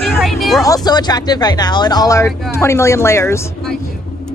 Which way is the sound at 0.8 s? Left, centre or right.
Centre.